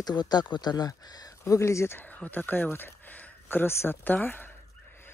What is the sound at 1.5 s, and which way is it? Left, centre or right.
Speech, left.